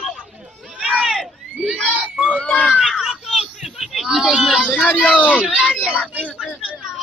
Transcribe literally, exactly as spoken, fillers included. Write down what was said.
¡Putos mercenarios!